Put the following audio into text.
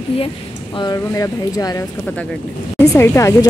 है और वो मेरा भाई जा रहा है उसका पता करने। इस साइड पे आगे।